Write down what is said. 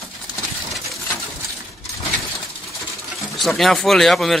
Stoknya full ya pemirsa.